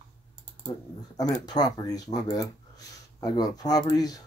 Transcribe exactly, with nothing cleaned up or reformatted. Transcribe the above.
I meant properties, my bad. I go to properties.